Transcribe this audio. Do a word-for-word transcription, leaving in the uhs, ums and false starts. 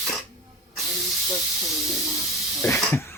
He's got to.